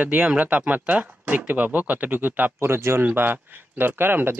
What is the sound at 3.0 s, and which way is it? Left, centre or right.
Speech, right.